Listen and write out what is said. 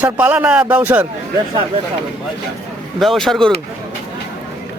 পালা না ব্যবসার? ব্যবসার গরু।